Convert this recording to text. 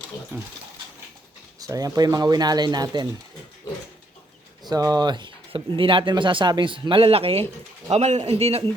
So, ayan po yung mga winalay natin. So, hindi natin masasabing malalaki. O, hindi.